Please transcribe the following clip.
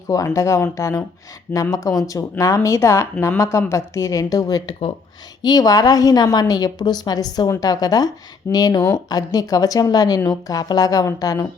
అండగా ఉంటాను. నమ్మకం ఉంచు. నా మీద నమ్మకం, భక్తి రెండూ పెట్టుకో. ఈ వారాహి నామాన్ని ఎప్పుడూ స్మరిస్తూ ఉంటావు కదా. నేను అగ్ని కవచంలా నిన్ను కాపలాగా ఉంటాను.